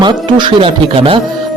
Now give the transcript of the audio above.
মাত্র সেরা ঠিকানা।